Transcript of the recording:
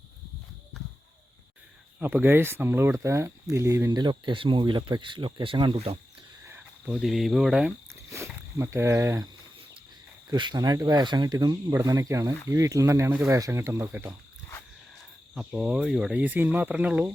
അപ്പോൾ ഗൈസ്, നമ്മളിവിടുത്തെ ദിലീപിന്റെ location, movie location കണ്ടു കേട്ടോ. അപ്പോൾ ദിലീപ് ഇവിടെ മറ്റേ കൃഷ്ണനായിട്ട് വേഷം കിട്ടിയതും ഇവിടെ തന്നെയൊക്കെയാണ്. ഈ വീട്ടിൽ നിന്ന് തന്നെയാണ് വേഷം കിട്ടുന്നതൊക്കെ കേട്ടോ. അപ്പോൾ ഇവിടെ ഈ സീൻ മാത്രമേ ഉള്ളൂ.